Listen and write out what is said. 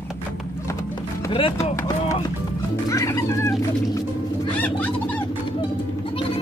¡Reto! ¡Oh!